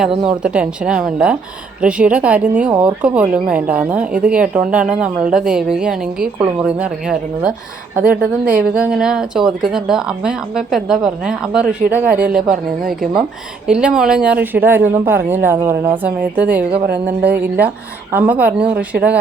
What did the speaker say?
അതൊന്നും ഓർത്ത് ടെൻഷനാവണ്ട, ഋഷിയുടെ കാര്യം നീ ഓർക്ക് പോലും വേണ്ടാന്ന്. ഇത് കേട്ടോണ്ടാണ് നമ്മളുടെ ദേവികയാണെങ്കിൽ കുളിമുറിയിൽ നിന്ന് ഇറങ്ങി വരുന്നത്. അത് കേട്ടതും ദേവിക ഇങ്ങനെ ചോദിക്കുന്നുണ്ട്, അമ്മ അമ്മ ഇപ്പം എന്താ പറഞ്ഞേ, അമ്മ ഋഷിയുടെ കാര്യമല്ലേ പറഞ്ഞതെന്ന് ചോദിക്കുമ്പം, ഇല്ല മോളെ ഞാൻ ഋഷിയുടെ കാര്യമൊന്നും പറഞ്ഞില്ല എന്ന് പറയുന്നു. ആ സമയത്ത് ദേവിക പറയുന്നുണ്ട്, ഇല്ല അമ്മ പറഞ്ഞു ഋഷിയുടെ